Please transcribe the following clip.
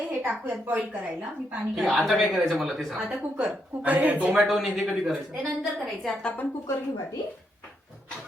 हे टाकूयात बॉईल करायला. मी पाणी ठीक आहे, आता काय करायचं मला ते सांग. आता कुकर कुकर घ्यायचं. आणि टोमॅटो आणि हे कधी करायचं? ते नंतर करायचे, आता आपण कुकर घेऊ आधी.